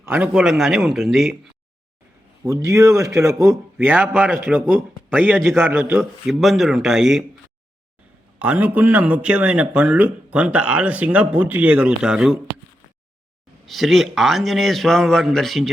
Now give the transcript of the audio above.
అనుకూలంగానే ఉంటుంది. ఉద్యోగస్తులకు, వ్యాపారస్తులకు పై అధికారులతో ఇబ్బందులుంటాయి. అనుకున్న ముఖ్యమైన పనులు కొంత ఆలస్యంగా పూర్తి చేయగలుగుతారు. శ్రీ ఆంజనేయ స్వామి వారిని దర్శించిన.